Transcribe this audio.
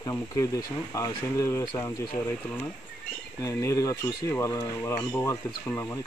నా ముఖ్య ఉద్దేశం ఆ సేంద్రియ వ్యవసాయం చేసే రైతులను నేరుగా చూసి వాళ్ళ అనుభవాలు తెలుసుకుందామని.